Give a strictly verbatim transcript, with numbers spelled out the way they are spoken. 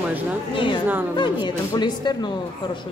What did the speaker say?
Да? Я Ні, не знала. Та ні, там поліестер, но хорошо.